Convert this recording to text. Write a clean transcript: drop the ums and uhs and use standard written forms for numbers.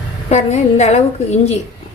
பாருங்கள், இந்த அளவுக்கு இஞ்சி.